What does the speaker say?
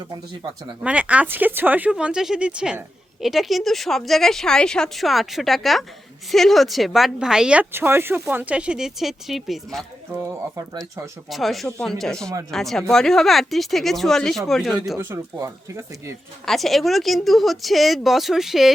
50ই পাচ্ছেন এখন। মানে আজকে 650-এ দিচ্ছেন? হ্যাঁ। এটা কিন্তু সব জায়গায় 750-800 টাকা সেল হচ্ছে, বাট ভাইয়া 650-এ দিচ্ছে থ্রি পিস। মাত্র অফার প্রাইস 650। 650। আচ্ছা, বডি হবে 38 থেকে 44 পর্যন্ত। দিবসের উপহার, ঠিক আছে, গিফট। আচ্ছা, এগুলো কিন্তু হচ্ছে বছর শেষ।